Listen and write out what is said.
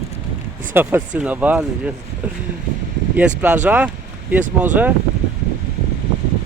Zafascynowany jest. Jest plaża? Jest morze?